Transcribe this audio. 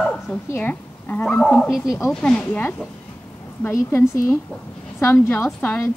So here, I haven't completely opened it yet, but you can see some gel started